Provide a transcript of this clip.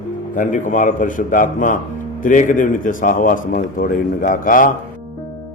తండ్రి, కుమార, పరిశుద్ధాత్మ త్రియేక దేవునితో సహవాసం మనకు తోడైయుండుగాక.